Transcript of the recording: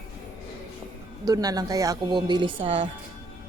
Doon na lang kaya ako bumili sa.